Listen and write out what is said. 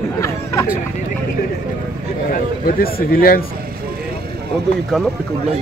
But these civilians. Although you cannot recognize.